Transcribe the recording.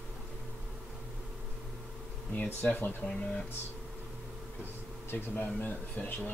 Yeah, it's definitely 20 minutes. Because it takes about a minute to finish a level.